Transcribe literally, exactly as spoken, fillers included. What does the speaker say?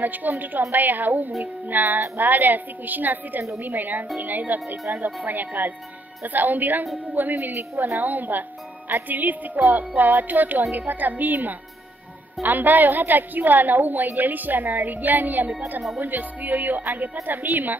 Unachukua mtoto ambaye haumwi na baada ya siku ishirini na sita ndio bima inaanza, inaweza ikaanza kufanya kazi. Sasa ombi langu kubwa mimi nilikuwa naomba at least kwa kwa watoto wangepata bima ambayo hata akiwa anaumwa, haijalishi ana hali gani, amepata magonjwa siku hiyo hiyo, angepata bima.